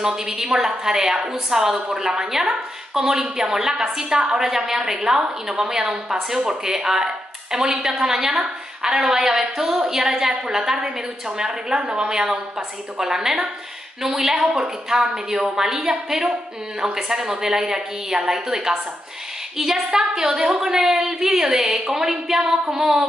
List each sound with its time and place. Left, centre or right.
0.0 s a woman's voice: centre
21.6 s a woman's voice: right
21.9 s a woman's voice: centre